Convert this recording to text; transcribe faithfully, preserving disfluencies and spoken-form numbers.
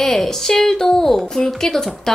실도 굵기도 적당.